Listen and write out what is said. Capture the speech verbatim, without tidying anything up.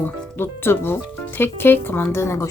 노트북, 케이크 만드는 거.